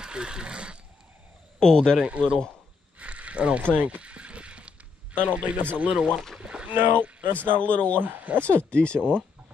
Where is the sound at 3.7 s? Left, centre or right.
Right.